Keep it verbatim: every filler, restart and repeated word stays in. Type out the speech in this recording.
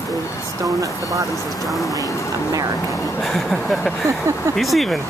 The stone at the bottom says John Wayne, American. He's even